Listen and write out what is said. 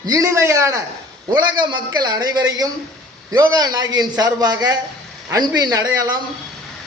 இனிமையான உலக மக்கள் அனைவரையும் யோகா நாயகியின் சார்பாக அன்பின் அடையாளம்.